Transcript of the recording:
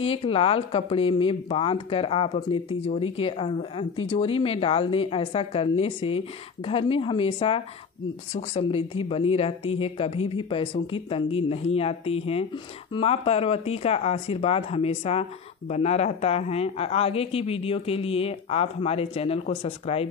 एक लाल कपड़े में बांध कर आप अपने तिजोरी में डाल दें। ऐसा करने से घर में हमेशा सुख समृद्धि बनी रहती है, कभी भी पैसों की तंगी नहीं आती है। माँ पार्वती का आशीर्वाद हमेशा बना रहता है। आगे की वीडियो के लिए आप हमारे चैनल को सब्सक्राइब।